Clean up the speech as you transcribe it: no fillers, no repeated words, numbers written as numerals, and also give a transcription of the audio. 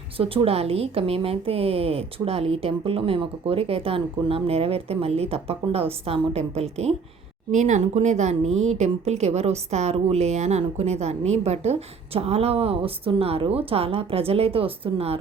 So చూడాలి, ఇక మేమైతే చూడాలి. ఈ టెంపుల్లో మేము ఒక కోరిక అయితే అనుకున్నాం, నెరవేరితే మళ్ళీ తప్పకుండా వస్తాము టెంపుల్కి. నేను అనుకునేదాన్ని ఈ టెంపుల్కి ఎవరు వస్తారు లే అని అనుకునేదాన్ని, బట్ చాలా వస్తున్నారు, చాలా ప్రజలైతే వస్తున్నారు.